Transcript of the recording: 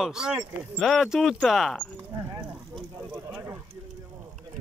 Dai tuta!